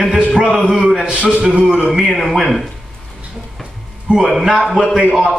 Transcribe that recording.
In this brotherhood and sisterhood of men and women who are not what they are.